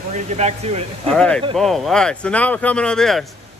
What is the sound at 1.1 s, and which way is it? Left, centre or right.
Speech, centre.